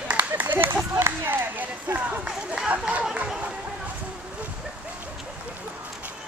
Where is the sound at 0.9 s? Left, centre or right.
Right.